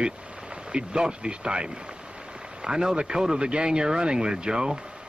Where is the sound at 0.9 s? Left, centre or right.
Right.